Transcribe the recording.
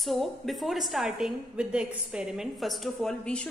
So before starting with the experiment, first of all we should